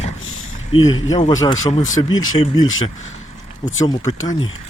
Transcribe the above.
І я вважаю, що ми все більше і більше у цьому питанні.